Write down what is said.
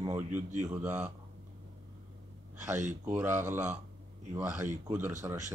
موجود دي، خو دا هایکو راغله، یوه هایکو در سره.